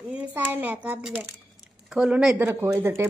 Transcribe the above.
सारे मेकअप। खोलो ना, इधर रखो, इधर।